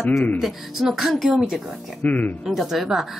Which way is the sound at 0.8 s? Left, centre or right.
Centre.